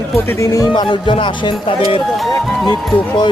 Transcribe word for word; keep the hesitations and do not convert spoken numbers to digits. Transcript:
প্রতিদিনই মানুষজন আসেন তাদের নিত্য।